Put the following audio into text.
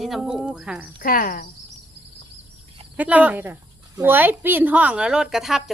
สีชมพู ค่ะ ค่ะ เฮ็ดจังไดล่ะ โอ้ยปีนห้องแล้วรถกระทับ